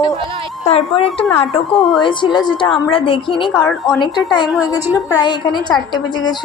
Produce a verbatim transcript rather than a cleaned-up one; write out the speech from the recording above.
তারপর একটা নাটকও হয়েছিল, যেটা আমরা দেখিনি, কারণ অনেকটা টাইম হয়ে গেছিলো, প্রায় এখানে চারটে বেজে গেছিলো।